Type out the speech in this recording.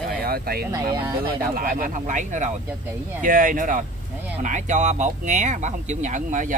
Trời ơi, tiền mà mình đưa cho lại mà anh không lấy nữa rồi. Cho kỹ nha. Chê nữa rồi. Hồi nãy cho bột nghé bà không chịu nhận mà giờ.